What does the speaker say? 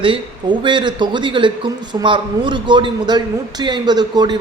ஒவ்வொரு தொகுதிகளுக்கும் சுமார் 100 கோடி முதல் 150 கோடி.